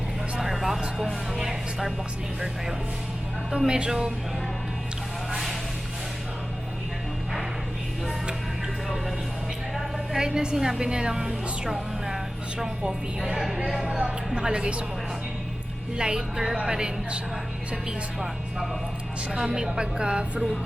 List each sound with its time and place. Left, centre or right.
0.3 s a sound: centre
0.9 s speech: centre
3.7 s a woman's voice: right
9.7 s a woman's voice: centre
13.7 s a woman's voice: right
16.0 s a woman's voice: right
19.3 s a woman's voice: centre